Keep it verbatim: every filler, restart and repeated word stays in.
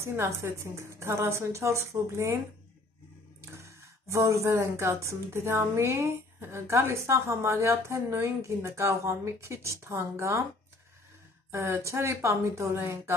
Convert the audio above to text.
Ասեցինք քառասունչորս ռուբլին, որ վեր ենք ածում դրամի, գալիս է համարյա թե նույն գինը, կարող է մի քիչ թանկ ա։ Չերի պամիդոր ենք։